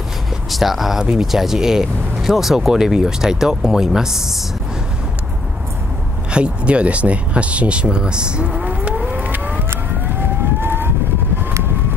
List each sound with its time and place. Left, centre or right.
0.5 s speech: centre
6.3 s speech: right
9.0 s civil defense siren: right
10.6 s vehicle: right